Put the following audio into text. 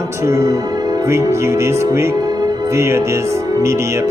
To greet you this week via this media.